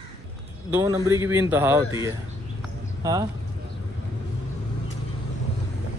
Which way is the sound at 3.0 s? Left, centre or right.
Centre.